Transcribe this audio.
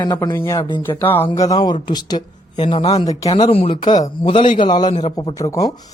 என்ன பண்ணுவீங்க அப்படின்னு கேட்டால் அங்கே தான் ஒரு ட்விஸ்ட்டு என்னன்னா, அந்த கிணறு முழுக்க முதலைகளால் நிரப்பப்பட்டிருக்கும்.